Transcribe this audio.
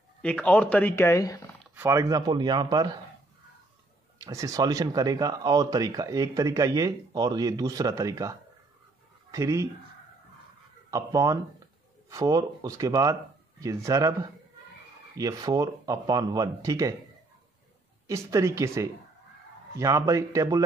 एक और तरीका है, फॉर एग्जांपल यहाँ पर इसे सॉल्यूशन करेगा और तरीका, एक तरीका ये और ये दूसरा तरीका, 3/4, उसके बाद ये ज़रब, ये 4/1, ठीक है। इस तरीके से यहाँ पर टेबल।